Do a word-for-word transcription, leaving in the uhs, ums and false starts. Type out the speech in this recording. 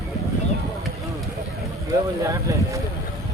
జరగట్లేదు.